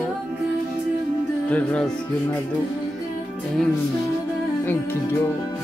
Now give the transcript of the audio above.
Relacionado en que yo.